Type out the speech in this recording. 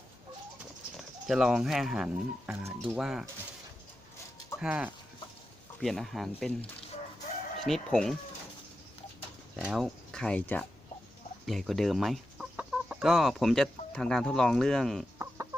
จะลองให้อาหารดูว่า ถ้า เปลี่ยนอาหารเป็น ชนิดผง แล้วไข่จะ ใหญ่กว่าเดิมไหม ก็ผมจะทำการทดลองเรื่อง